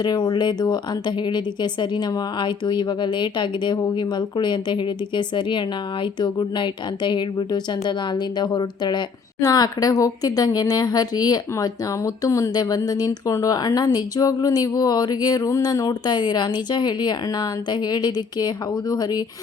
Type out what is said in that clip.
ಒಳ್ಳೆಯದು ಅಂತ ಹೇಳಿದ್ದಕ್ಕೆ, ಸರಿನಮ್ಮ ಆಯಿತು, ಇವಾಗ ಲೇಟ್ ಆಗಿದೆ, ಹೋಗಿ ಮಲ್ಕೊಳ್ಳಿ ಅಂತ ಹೇಳಿದ್ದಕ್ಕೆ, ಸರಿ ಅಣ್ಣ ಆಯಿತು, ಗುಡ್ ನೈಟ್ ಅಂತ ಹೇಳಿಬಿಟ್ಟು ಚಂದನ ಅಲ್ಲಿಂದ ಹೊರಡ್ತಾಳೆ. ಆ ಕಡೆ ಹೋಗ್ತಿದ್ದಂಗೆ ಹರಿ ಮುತ್ತು ಮುಂದೆ ಬಂದು ನಿಂತ್ಕೊಂಡು, ಅಣ್ಣ ನಿಜವಾಗ್ಲೂ ನೀವು ಅವರಿಗೆ ರೂಮ್ನ ನೋಡ್ತಾ ಇದ್ದೀರಾ, ನಿಜ ಹೇಳಿ ಅಣ್ಣ ಅಂತ ಹೇಳಿದ್ದಕ್ಕೆ, ಹೌದು ಹರಿ.